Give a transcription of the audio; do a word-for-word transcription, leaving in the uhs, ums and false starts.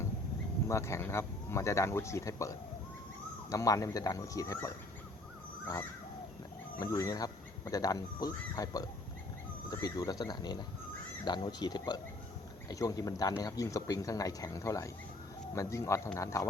เมื่อแข็งนะครับ มันจะดันหัวฉีดให้เปิด น้ำมันเนี่ยมันจะดันหัวฉีดให้เปิด นะครับ มันอยู่อย่างนี้นะครับ มันจะดันปึ๊บให้เปิด มันจะปิดอยู่ลักษณะนี้นะ ดันหัวฉีดให้เปิด ไอ้ช่วงที่มันดันนะครับ ยิ่งสปริงข้างในแข็งเท่าไหร่ มันยิ่งออดเท่านั้นถามว่า